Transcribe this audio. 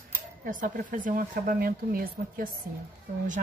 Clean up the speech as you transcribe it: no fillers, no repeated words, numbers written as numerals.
É só pra fazer um acabamento mesmo aqui assim, ó. Então, eu já